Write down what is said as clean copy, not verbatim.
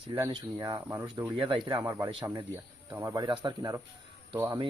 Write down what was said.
চিল্লানি শুনিয়া মানুষ দৌড়িয়া যাইতে আমার বাড়ির সামনে দিয়া, তো আমার বাড়ির রাস্তার কিনারও। তো আমি।